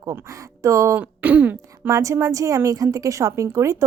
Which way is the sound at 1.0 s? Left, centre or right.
Right.